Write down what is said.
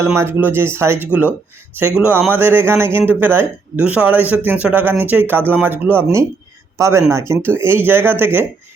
মাছগুলো যে সাইজগুলো, সেগুলো আমাদের এখানে কিন্তু প্রায় 200, 250, 300 টাকার নিচে এই কাতলা মাছগুলো আপনি পাবেন না। কিন্তু এই জায়গা থেকে।